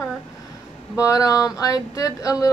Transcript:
But I did a little.